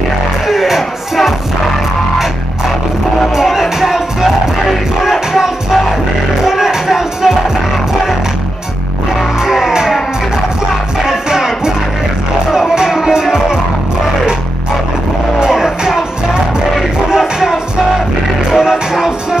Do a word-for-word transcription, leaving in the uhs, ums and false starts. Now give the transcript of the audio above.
Yeah, South Side, I was born on the south side, on the south side, on the south side, on the yeah. South side, put your hands up. Come on, y'all. I was born on the south side, on the south side, on the south side.